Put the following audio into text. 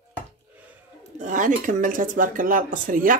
هاني كملتها تبارك الله القصريه.